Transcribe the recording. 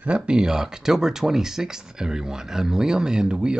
Happy October 26th, everyone. I'm Liam, and we